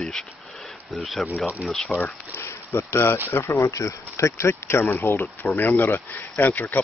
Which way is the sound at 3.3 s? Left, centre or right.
Left.